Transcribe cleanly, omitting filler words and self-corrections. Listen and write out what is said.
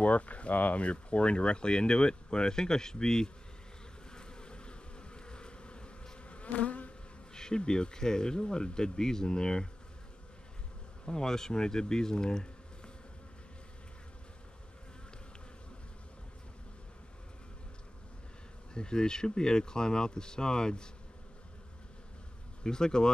Work, you're pouring directly into it, but I think I should be okay. There's a lot of dead bees in there. I don't know why there's so many dead bees in there. Actually, they should be able to climb out the sides. Looks like a lot.